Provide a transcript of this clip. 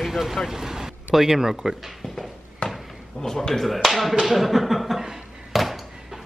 Play a game real quick. Almost walked into that.